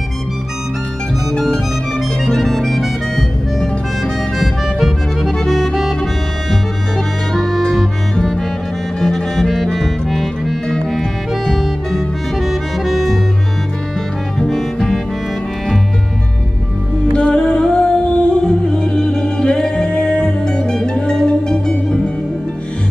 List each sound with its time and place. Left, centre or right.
2.2 s music: centre
4.4 s accordion: centre
7.3 s music: centre
14.4 s music: centre
17.1 s music: centre